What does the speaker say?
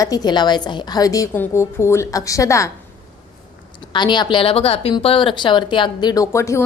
तिथे लावायचं आहे. हळदी, कुंकू, फूल, अक्षदा आणि आपल्याला बघा पिंपळ वृक्षावरती अगदी डोकं ठेवून.